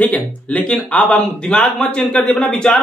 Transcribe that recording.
ठीक है, लेकिन आप दिमाग मत चेंज कर दिए, अपना विचार।